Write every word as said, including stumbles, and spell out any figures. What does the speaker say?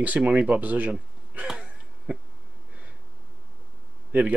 You can see what I mean by precision. There we go.